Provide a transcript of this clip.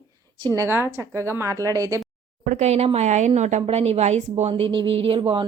చిన్నగా చక్కగా మాట్లాడైతే ఎప్పటికైనా మా ఆయన నోటంపడా నీ వాయిస్ బాగుంది, నీ వీడియోలు బాగున్నాయి.